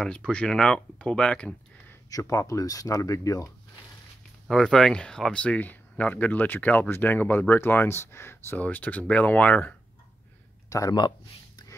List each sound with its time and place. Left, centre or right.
0.0 s speech: centre
2.0 s speech: left
4.5 s speech: centre; by 8.5 s left
8.5 s speech: centre
10.7 s speech: left
11.0 s speech: left